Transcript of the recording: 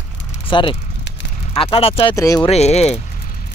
ಸರಿ, ಆ ಕಡೆ ಹಚ್ಚಾಯ್ತು ರೀ ಉರಿ.